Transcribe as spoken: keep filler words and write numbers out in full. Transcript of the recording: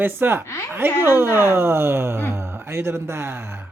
했어? 아이고, 아이고 잘한다. 아이고 잘한다.